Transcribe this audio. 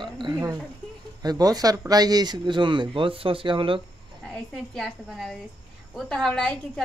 हाँ भाई बहुत सरप्राइज है इस रूम में, बहुत सोच के हम लोग ऐसे प्यार से बना रहे। वो तो हवड़ाई की।